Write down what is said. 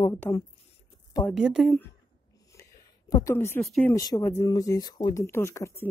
Там пообедаем. Потом, если успеем, еще в один музей сходим. Тоже картины.